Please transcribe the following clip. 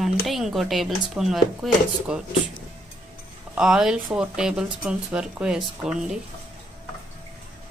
అంటే ఇంకో table spoon వరకు వేసుకోవచ్చు. ఆయిల్ 4 టేబుల్ స్పూన్స్ వరకు వేసుకోండి.